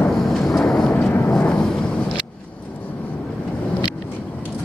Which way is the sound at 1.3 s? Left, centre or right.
Centre.